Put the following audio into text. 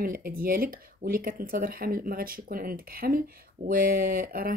ديالك، واللي كتنتظر حمل ما غاديش يكون عندك حمل. وراه.